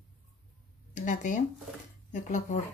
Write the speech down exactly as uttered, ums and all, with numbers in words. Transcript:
எல்லாத்தையும் இதுக்குள்ளே போட்டு.